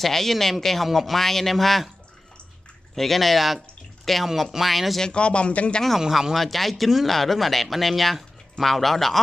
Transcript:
Sẻ với anh em cây hồng ngọc mai anh em ha. Thì cái này là cây hồng ngọc mai, nó sẽ có bông trắng trắng hồng hồng ha, trái chín là rất là đẹp anh em nha, màu đỏ đỏ.